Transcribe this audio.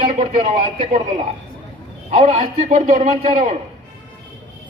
ಕೊಡ್ತೀವಿ ನಾವು, ಆಸ್ತಿ ಕೊಡೋದಿಲ್ಲ. ಅವ್ರ ಆಸ್ತಿ ಕೊಟ್ಟು ದೊಡ್ಡ ಮನುಷ್ಯರು ಅವರು.